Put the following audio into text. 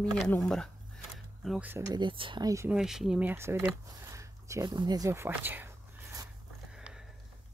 Mine în umbră. În loc să vedeți, aici nu e și nimic, să vedem ce Dumnezeu face.